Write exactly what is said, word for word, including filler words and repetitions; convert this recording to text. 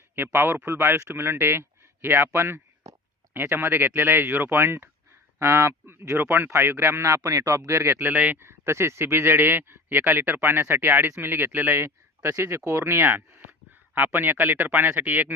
हे पॉवरफुल बायोस्टिम्युलंट आहे. हे आपण याच्यामध्ये घेतलेलं आहे. Zero point zero point five ग्रॅमनं आपण हे टॉप गिअर घेतलेलं आहे. तसेच C B Z हे एका लिटर पाण्यासाठी अडीच मिली घेतलेलं आहे. तसेच हे कोर्निया आपण एका लिटर पाण्यासाठी एक.